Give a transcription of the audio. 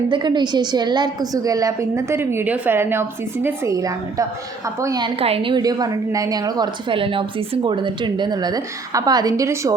എന്തൊക്കെയുണ്ട് വിശേഷം? എല്ലാവർക്കും സുഖമല്ല? അപ്പോൾ ഇന്നത്തെ ഒരു വീഡിയോ ഫെലനോപ്സിസിന്റെ സെയിലാണ് കേട്ടോ. അപ്പോൾ ഞാൻ കഴിഞ്ഞ വീഡിയോ പറഞ്ഞിട്ടുണ്ടായിരുന്നു ഞങ്ങൾ കുറച്ച് ഫെലനോപ്സിസും കൊടുത്തിട്ടുണ്ട് എന്നുള്ളത്. അപ്പോൾ അതിന്റെ ഒരു ഷോർട്ട്